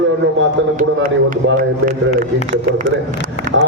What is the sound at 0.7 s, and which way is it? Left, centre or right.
Speech, right.